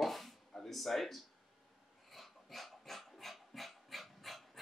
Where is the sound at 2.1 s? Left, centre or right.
Centre.